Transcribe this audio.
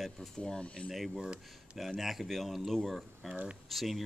Perform, and they were Nakaview and Lure, our senior.